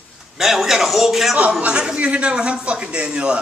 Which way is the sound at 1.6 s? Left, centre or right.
Right.